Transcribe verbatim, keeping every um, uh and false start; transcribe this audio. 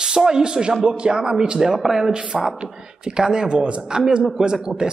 Só isso já bloqueava a mente dela para ela de fato ficar nervosa. A mesma coisa acontece.